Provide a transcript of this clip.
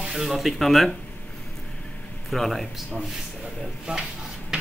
Eller något liknande. För alla epsilon existerar delta.